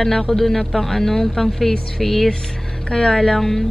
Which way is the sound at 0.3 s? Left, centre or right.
Centre.